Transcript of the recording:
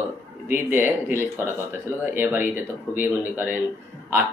ঈদে রিলিজ করার কথা ছিল। এবার ঈদে তো খুবই মনে করেন।